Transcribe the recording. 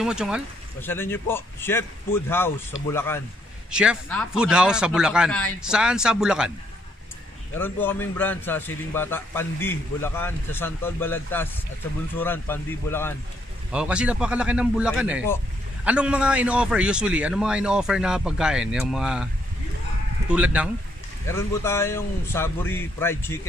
Mo, Chongal? Pasyalan niyo po, Chef Food House sa Bulacan. Chef Food House sa Bulacan. Saan sa Bulacan? Meron po kaming branch sa Siling Bata, Pandi, Bulacan, sa Santol, Balagtas, at sa Bunsuran, Pandi, Bulacan. Oh, kasi napakalaki ng Bulacan eh. Po. Anong mga ino-offer usually? Anong mga ino-offer na pagkain? Yung mga tulad ng? Meron po tayong savory fried chicken.